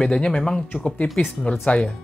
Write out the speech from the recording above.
Bedanya memang cukup tipis menurut saya.